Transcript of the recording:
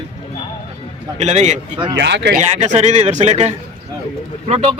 ಇಲ್ಲದೆ ಯಾಕೆ ಸರ್ ಇದು ಇದ್ರ ಸಲಕ? ಪ್ರೋಟೋಕಾಲ್.